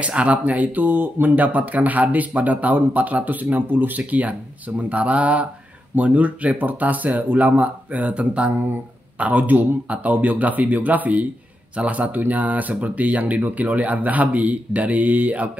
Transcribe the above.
Arabnya itu mendapatkan hadis pada tahun 460 sekian. Sementara menurut reportase ulama tentang tarojum atau biografi-biografi, salah satunya seperti yang dinukil oleh Az-Zahabi dari